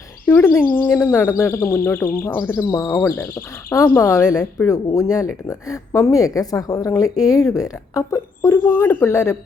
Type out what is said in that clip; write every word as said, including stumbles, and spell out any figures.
ഇവിടെ നിന്ന് ഇങ്ങനെ നടന്ന് നടന്ന് മുന്നോട്ട് പോകുമ്പോൾ അവിടെ ഒരു മാവുണ്ടായിരുന്നു. ആ മാവേല എപ്പോഴും ഊഞ്ഞാലിടുന്നത്. മമ്മിയൊക്കെ സഹോദരങ്ങൾ ഏഴ് പേരാണ്. അപ്പോൾ ഒരുപാട് പിള്ളേർ.